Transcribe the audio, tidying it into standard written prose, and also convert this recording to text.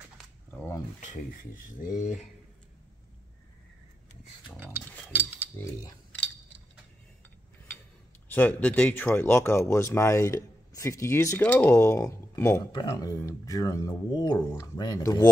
The long tooth is there. It's the long tooth there. So the Detroit locker was made 50 years ago or more? Apparently during the war or around the